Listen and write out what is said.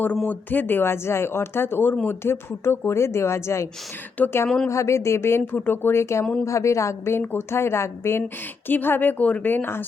ওর মধ্যে দেওয়া যায়, অর্থাৎ ওর মধ্যে ফুটো করে দেওয়া যায়। তো কেমনভাবে দেবেন, ফুটো করে কেমনভাবে রাখবেন, কোথায় রাখবেন, কিভাবে করবেন।